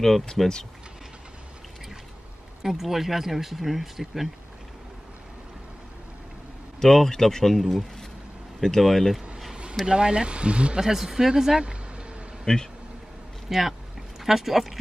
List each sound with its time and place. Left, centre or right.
0.0 s speech: centre
2.6 s speech: centre
6.8 s speech: centre
8.6 s speech: centre
9.8 s speech: right
10.8 s speech: centre
12.5 s a man's voice: centre
13.5 s speech: centre